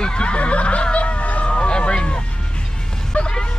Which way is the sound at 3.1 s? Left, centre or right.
Left.